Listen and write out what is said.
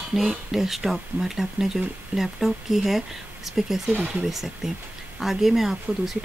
अपने डेस्कटॉप मतलब अपने जो लैपटॉप की है उस पर कैसे वीडियो भेज सकते हैं। आगे मैं आपको दूसरी।